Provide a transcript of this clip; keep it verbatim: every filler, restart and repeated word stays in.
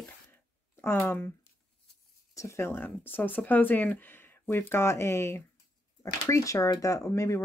Um, to fill in. So supposing we've got a, a creature that maybe we're